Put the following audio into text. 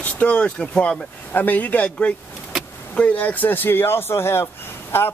Storage compartment. I mean, you got great, great access here. You also have